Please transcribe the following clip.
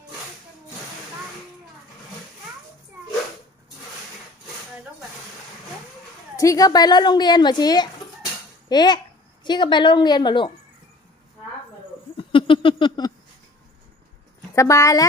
ชีก็ไปรถโรงเรียนบ่ชี้ ชี้ก็ไปรถโรงเรียนบ่ลูก สบายแล้ว